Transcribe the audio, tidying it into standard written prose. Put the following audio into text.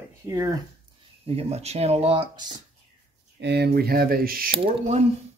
Right here, you get my Channellocks, and we have a short one.